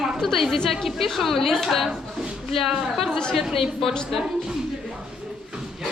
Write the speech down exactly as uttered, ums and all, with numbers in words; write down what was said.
Tutaj dzieciaki piszą listę dla bardzo świetnej poczty.